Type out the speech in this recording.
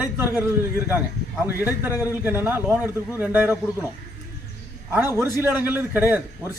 இடைத்தரகர்கள் இருக்காங்க. அவங்க இடைத்தரகர்களுக்கு என்னென்னா லோன் எடுத்துக்கணும், 2000 கொடுக்கணும். ஆனால் ஒரு சில இடங்கள்ல இது கிடையாது. ஒரு